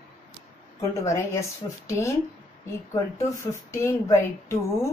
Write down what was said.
கொண்டு வரேன். S15 equal to 15 by 2.